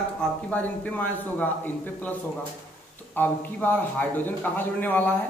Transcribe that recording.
तो आपकी बार इन पे माइनस होगा, इन पे प्लस होगा। तो अब की बार हाइड्रोजन कहाँ जुड़ने वाला है?